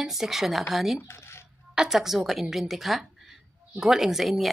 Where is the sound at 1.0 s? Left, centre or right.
Left.